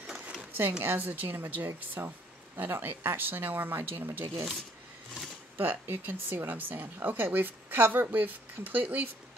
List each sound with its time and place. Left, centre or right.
0.0 s a sound: centre
0.5 s speech: right
1.7 s speech: right
5.6 s speech: right